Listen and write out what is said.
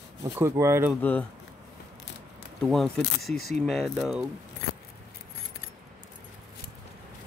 A quick ride of the 150cc Mad Dog.